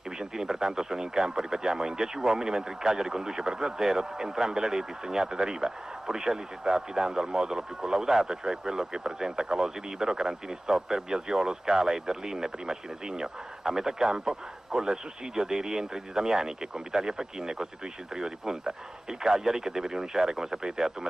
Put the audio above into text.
I vicentini pertanto sono in campo, ripetiamo, in 10 uomini, mentre il Cagliari conduce per 2-0, entrambe le reti segnate da Riva. Puricelli si sta affidando al modulo più collaudato, cioè quello che presenta Calosi libero, Carantini stopper, Biasiolo, Scala e Derlin, prima Cinesinho a metà campo, con il sussidio dei rientri di Damiani, che con Vitali e Facchin costituisce il trio di punta. Il Cagliari, che deve rinunciare, come saprete, a Tommasini